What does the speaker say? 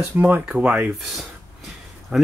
Microwaves. And